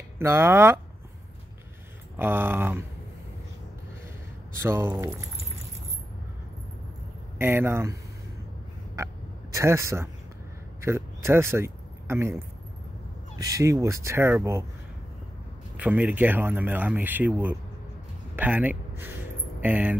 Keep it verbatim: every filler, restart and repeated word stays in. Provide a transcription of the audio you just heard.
No. Um. So, and um, Tessa, Tessa, I mean, she was terrible for me to get her on the mill. I mean, she would panic, and.